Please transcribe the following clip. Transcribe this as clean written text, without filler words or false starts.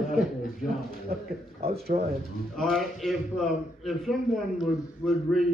Gospel of John. I was trying. All right, if someone would read.